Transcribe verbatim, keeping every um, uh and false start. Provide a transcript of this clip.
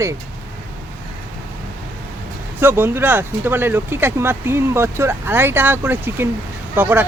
So বন্ধুরা, শুনতে পারলে লক্ষ্মী কাকিমা তিন বছর আড়াই টাকা করে চিকেন পকোড়া।